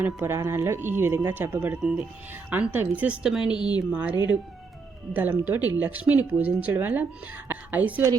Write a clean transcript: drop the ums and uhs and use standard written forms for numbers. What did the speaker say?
మన పురాణాల్లో ఈ విధంగా చెప్పబడుతుంది. అంత విశిష్టమైన ఈ మారేడు దళంతో లక్ష్మిని పూజించడం వల్ల ఐశ్వర్య.